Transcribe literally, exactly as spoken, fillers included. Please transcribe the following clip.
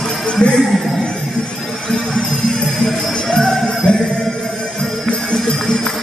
Big.